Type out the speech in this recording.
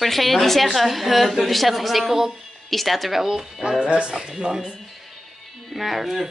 Voor degenen die zeggen, huh, er staat geen sticker op. Die staat er wel op, want het is achterkant. Maar...